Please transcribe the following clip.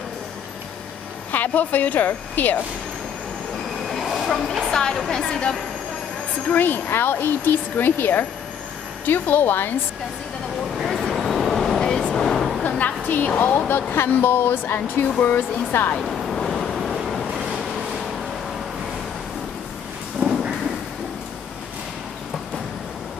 HEPA filter here. From this side, you can see the screen, LED screen here. Dual flow ones. You can see that the workers is connecting all the cables and tubes inside.